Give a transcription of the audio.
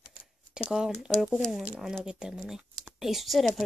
제가 얼공은 안 하기 때문에 입술에.